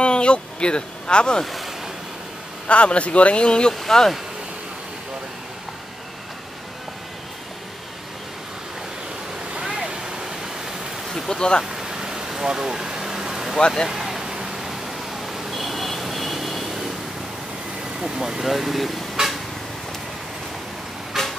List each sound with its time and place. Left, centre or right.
0.0 s speech: left
1.4 s speech: centre
2.7 s speech: left
3.8 s speech: centre
9.7 s waterfall: right
11.2 s speech: left
11.7 s vehicle: centre
12.4 s air conditioning: right
13.8 s a sound: centre
15.5 s vehicle: centre
18.0 s speech: right
18.4 s speech: centre
19.2 s a sound: right
21.2 s vehicle: centre